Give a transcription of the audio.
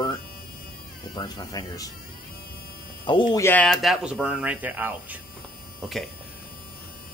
Burnt. It burns my fingers. Oh, yeah, that was a burn right there. Ouch. Okay.